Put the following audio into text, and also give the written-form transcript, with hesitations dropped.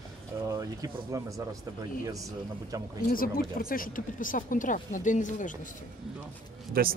Які проблеми зараз в тебе є з набуттям українського І не забудь про те, громадянства? що ти підписав контракт на День Незалежності. Десь.